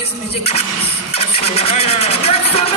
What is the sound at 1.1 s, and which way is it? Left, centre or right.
Speech, centre.